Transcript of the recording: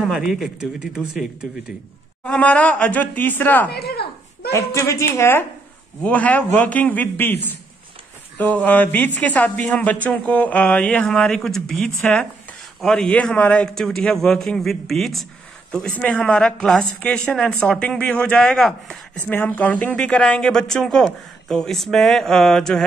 हमारी एक एक्टिविटी, दूसरी एक्टिविटी। हमारा जो तीसरा एक्टिविटी है वो है working with beads. तो बीड्स के साथ भी हम बच्चों को, ये हमारे कुछ बीड्स है और ये हमारा एक्टिविटी है working with beads. तो इसमें हमारा classification and sorting भी हो जाएगा, इसमें हम काउंटिंग भी कराएंगे बच्चों को। तो इसमें जो है।